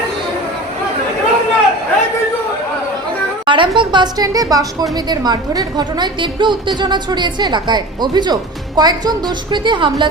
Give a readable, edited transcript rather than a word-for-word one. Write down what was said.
আরামবাগ বাসস্ট্যান্ডে বাসকর্মীদের মারধরের ঘটনায় তীব্র উত্তেজনা ছড়িয়েছে এলাকায়। অভিযোগ, কয়েকজন দুষ্কৃতী হামলা।